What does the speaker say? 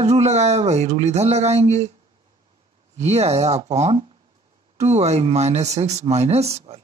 Rule लगाया वही rule इधर लगाएंगे, ये आया upon 2y minus x minus y।